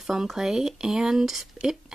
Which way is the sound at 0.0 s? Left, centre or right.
Centre.